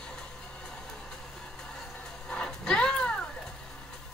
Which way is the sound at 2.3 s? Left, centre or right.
Centre.